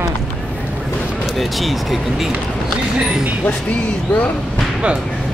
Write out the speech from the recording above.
That cheesecake indeed. What's these, bro? Bro.